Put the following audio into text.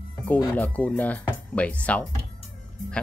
Côn là côn 76. Hãng.